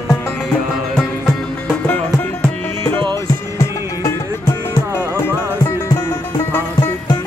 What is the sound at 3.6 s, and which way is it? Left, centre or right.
Music, left.